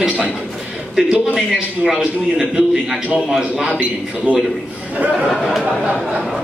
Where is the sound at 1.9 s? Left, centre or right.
Centre.